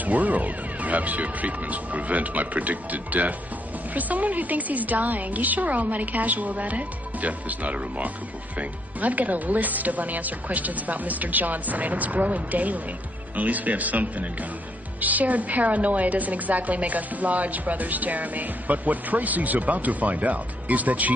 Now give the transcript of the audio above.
World. Perhaps your treatments will prevent my predicted death. For someone who thinks he's dying, you sure are almighty casual about it. Death is not a remarkable thing. I've got a list of unanswered questions about Mr. Johnson, and it's growing daily. At least we have something in common. Shared paranoia doesn't exactly make us large brothers, Jeremy. But what Tracy's about to find out is that she